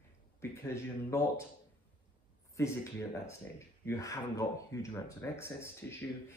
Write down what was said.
Because you're not physically at that stage. You haven't got huge amounts of excess tissue.